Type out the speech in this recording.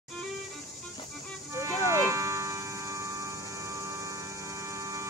Here we go.